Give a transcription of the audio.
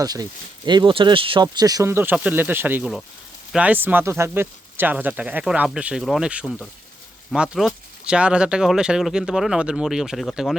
শাড়ি এই বছরের সবচেয়ে সুন্দর, সবচেয়ে লেটেস্ট শাড়িগুলো। প্রাইস মাত্র থাকবে 4000 টাকা। একেবারে আপডেট শাড়িগুলো অনেক সুন্দর। মাত্র 4000 টাকা হলে শাড়িগুলো কিনতে পারবেন আমাদের মরিয়ম শাড়ি থেকে। অনেক।